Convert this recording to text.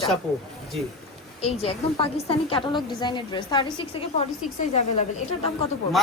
আপু, জি। এই যে একদম পাকিস্তানি ক্যাটালগ ডিজাইনের ড্রেস, 36 থেকে 46 সাইজ অ্যাভেলেবেল। এটার দাম কত পড়বে?